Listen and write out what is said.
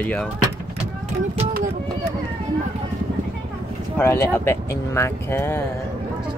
Video. Can you pour a little bit in my cup? Pour a little bit in my cup.